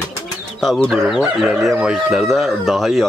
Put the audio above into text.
Tabi bu durumu ilerleyen vakitlerde daha iyi.